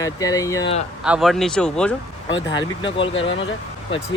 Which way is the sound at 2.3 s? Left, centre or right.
Centre.